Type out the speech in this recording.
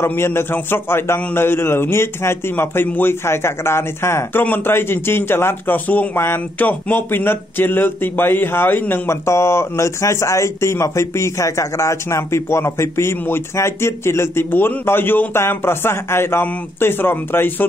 មាននៅក្នុងស្រុកឲ្យដឹងនៅល្ងាចថ្ងៃទី21ខែកក្កដានេះថា ក្រុមមន្ត្រីជញ្ជីងចល័តក្រសួងបានចុះមកពិនិត្យជាលើកទី3ហើយ នឹងបន្តនៅថ្ងៃស្អែកទី22ខែកក្កដាឆ្នាំ2022មួយថ្ងៃទៀតជាលើកទី4 ដោយយោងតាមប្រសាសន៍ឯកឧត្តមទេសរដ្ឋមន្ត្រីសុន